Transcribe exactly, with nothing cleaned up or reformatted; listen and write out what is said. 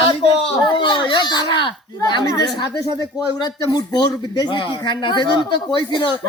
ও, এ দাঁড়া, আমি যে সাথে সাথে কই উড়াচ্ছে মুঠ ভোর দেশে কি খান না, সেজন্য তো কইছিল।